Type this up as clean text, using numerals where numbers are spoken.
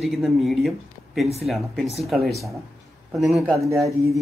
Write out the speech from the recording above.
ഇരിക്കുന്ന medium പെൻസിലാണ്, pencil കളേഴ്സാണ്. അപ്പം നിങ്ങൾക്ക് അതിന്റെ ആ രീതി.